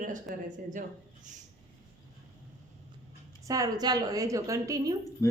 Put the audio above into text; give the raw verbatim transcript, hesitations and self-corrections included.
Brush કરે છે જો. સારું, ચાલો, રેજો કન્ટિન્યુ.